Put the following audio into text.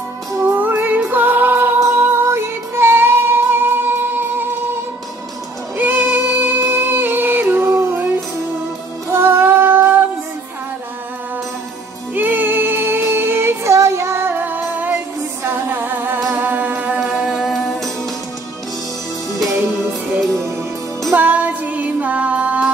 울고 있네. 이룰 수 없는 사랑, 잊어야 할 그 사랑, 내 인생의 마지막.